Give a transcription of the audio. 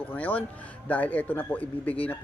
Ngayon dahil ito na po, ibibigay na po.